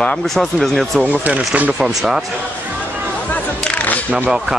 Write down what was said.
Warm geschossen, wir sind jetzt so ungefähr eine Stunde vorm Start. Da hinten haben wir auch